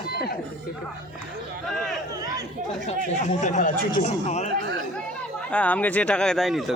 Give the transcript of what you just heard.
শেষ মুহূর্তে খেলা চিকু। হ্যাঁ, আমাকে যে টাকা দেয়নি তো।